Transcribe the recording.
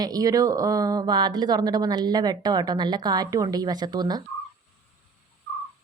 ഈ ഒരു വാതിൽ തുറന്നിടുമ്പോൾ നല്ല വെട്ടം കേട്ടോ, നല്ല കാറ്റുമുണ്ട് ഈ വശത്തുനിന്ന്.